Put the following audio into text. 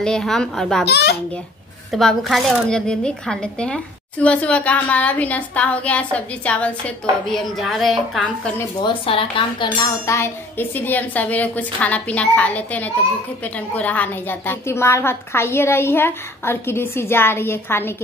ले हम और बाबू खाएंगे, तो बाबू खा ले, हम जल्दी जल्दी खा लेते हैं। सुबह सुबह का हमारा भी नाश्ता हो गया है सब्जी चावल से। तो अभी हम जा रहे हैं काम करने, बहुत सारा काम करना होता है, इसीलिए हम सवेरे कुछ खाना पीना खा लेते हैं, नहीं तो भूखे पेट हमको रहा नहीं जाता। कीर्ति मार भात खाइए रही है और कृषि जा रही है खाने के।